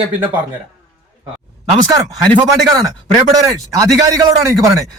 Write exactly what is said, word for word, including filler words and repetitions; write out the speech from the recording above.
ഞാൻ പിന്നെ പറഞ്ഞുതരാം. നമസ്കാരം, ഹനീഫ പാണ്ടിക്കാടാണ്. പ്രിയപ്പെട്ടവരെ, അധികാരികളോടാണ് എനിക്ക് പറയണേ.